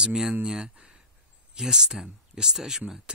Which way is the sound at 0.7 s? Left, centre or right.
Centre.